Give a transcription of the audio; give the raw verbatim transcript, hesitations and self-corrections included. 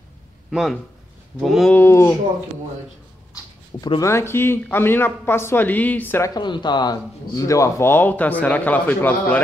Mano, vamos... Choque, moleque. O problema é que a menina passou ali. Será que ela não tá... Não deu a volta? Será que ela foi pra floresta?